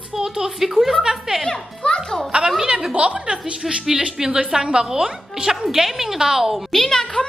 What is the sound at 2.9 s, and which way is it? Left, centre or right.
Speech, right.